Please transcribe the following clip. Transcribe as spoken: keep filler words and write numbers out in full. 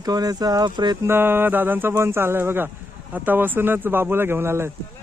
शिकवण्याचा प्रयत्न दादांचा पण चाललाय बघा. आतापासूनच बाबूला घेऊन आलाय.